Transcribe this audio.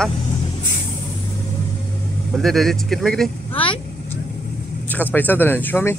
بلده daddy ticket می‌گیری؟ آن. چقدر پیسه دارین؟ Show me.